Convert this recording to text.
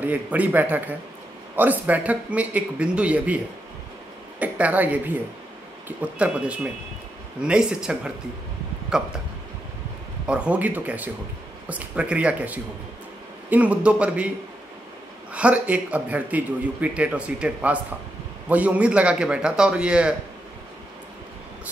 ये एक बड़ी बैठक है और इस बैठक में एक बिंदु ये भी है, एक पैरा ये भी है कि उत्तर प्रदेश में नई शिक्षक भर्ती कब तक और होगी तो कैसे होगी, उसकी प्रक्रिया कैसी होगी। इन मुद्दों पर भी हर एक अभ्यर्थी जो यूपी टेट और सीटेट पास था वह ये उम्मीद लगा के बैठा था और ये।